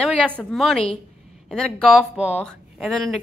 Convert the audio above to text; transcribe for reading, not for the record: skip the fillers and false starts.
Then we got some money, and then a golf ball, and then an